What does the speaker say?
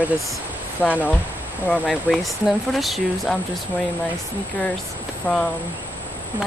This flannel around my waist. And then for the shoes, I'm just wearing my sneakers from